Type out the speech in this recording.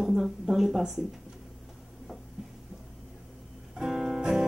Tournant dans le passé.